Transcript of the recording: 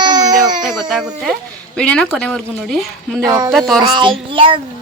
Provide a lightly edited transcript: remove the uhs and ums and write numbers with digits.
ಮುಂದೆ ಹೋಗ್ತಾ ಗೊತ್ತಾಗುತ್ತೆ. ವಿಡಿಯೋನ ಕೊನೆವರೆಗೂ ನೋಡಿ, ಮುಂದೆ ಹೋಗ್ತಾ ತೋರಿಸ್ತೀನಿ.